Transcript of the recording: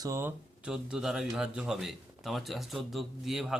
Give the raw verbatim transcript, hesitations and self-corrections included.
চোদ্দো দ্বারা বিভাজ্য হবে। তো আমার চোদ্দো দিয়ে ভাগ।